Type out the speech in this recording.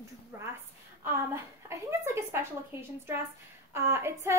Dress. I think it's like a special occasions dress. It says